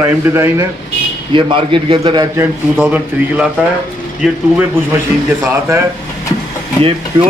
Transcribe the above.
Prime design है। ये market के अंदर HN 2003 कहलाता है। ये 2-way push machine के साथ है। ये प्योर।